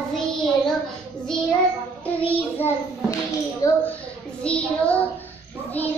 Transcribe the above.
0 0 3 0 0 0.